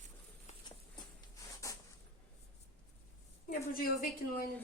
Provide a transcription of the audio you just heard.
Я б вже його викинула і не.